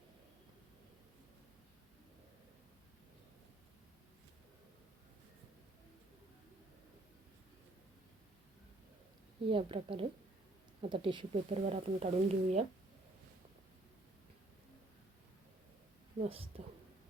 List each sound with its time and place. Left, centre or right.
9.5 s speech: right
16.2 s speech: right